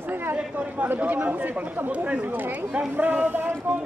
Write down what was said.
Ale budeme musieť potom uhnúť, hej? Kapral Danko.